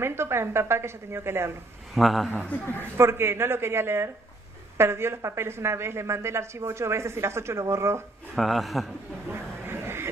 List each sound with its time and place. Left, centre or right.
0.0 s speech: right
2.0 s a man's voice: centre
2.3 s a man's voice: left
3.0 s speech: right
8.4 s a man's voice: centre
9.3 s a sound: right